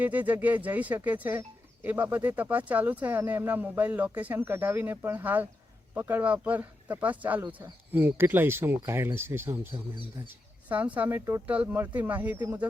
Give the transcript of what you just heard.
જે જે જગ્યાએ જઈ શકે છે એ બાબતે તપાસ ચાલુ છે અને એમના મોબાઈલ લોકેશન કઢાવીને પણ હાલ પકડવા પર તપાસ ચાલુ છે. કેટલા ઈસમો ઘાયલ હશે સામ સામે અંદાજે? સામ સામે ટોટલ મળતી માહિતી મુજબ.